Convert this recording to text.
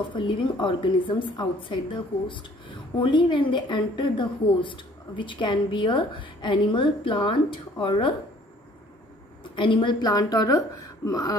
Of living organisms outside the host. Only when they enter the host, which can be a animal, plant or a